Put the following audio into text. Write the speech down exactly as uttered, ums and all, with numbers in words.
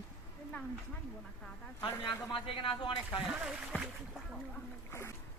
না, ছাড়বো না কাদা। আর নিয়ে আসো মাছ, এখানে আসো, অনেক খায়।